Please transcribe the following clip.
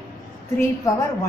3 power 1.